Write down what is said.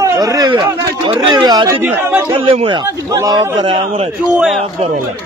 وريه يا وريه يا عتقنا، كلموا يا الله أكبر يا مريد، الله أكبر والله.